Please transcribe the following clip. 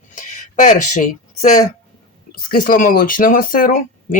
Перший — це з кисломолочного сиру.